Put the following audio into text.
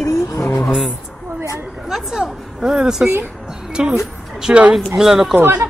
What's up? Hey, this is two, three of we, Milan account.